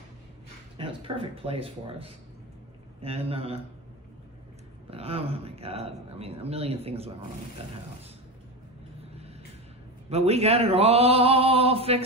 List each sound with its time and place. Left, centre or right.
0.7 s speech: centre
4.9 s speech: centre
10.0 s speech: centre